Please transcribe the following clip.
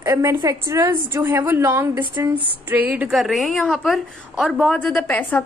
Manufacturers जो हैं वो long distance trade कर रहे हैं यहाँ पर और बहुत ज़्यादा पैसा।